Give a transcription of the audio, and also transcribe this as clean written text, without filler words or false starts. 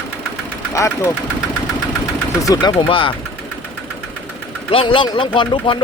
อาโถ สุดๆนะผมว่า ลองผ่อนดูผ่อนดู